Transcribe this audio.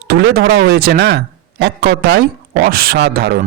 তুলে ধরা হয়েছে না, এক কথায় অসাধারণ।